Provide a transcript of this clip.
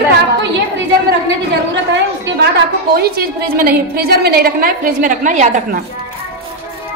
आपको ये फ्रीजर में रखने की जरूरत है, उसके बाद आपको कोई चीज फ्रीजर में नहीं रखना है, फ्रिज में रखना, याद रखना।